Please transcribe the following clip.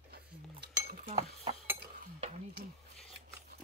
됐다. 간이 좀.